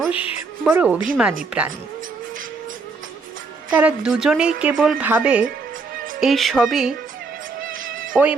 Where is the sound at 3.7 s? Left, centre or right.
Centre.